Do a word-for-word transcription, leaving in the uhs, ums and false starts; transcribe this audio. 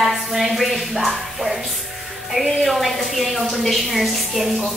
That's when I bring it backwards. I really don't like the feeling of conditioner sa skin ko.